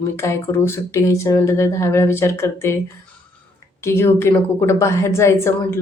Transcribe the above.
मी काय करू? सुट्टी घ्यायची म्हटलं तर 10 वेळा विचार करते की घेऊ की नको. कुठं बाहेर जायचं म्हटलं.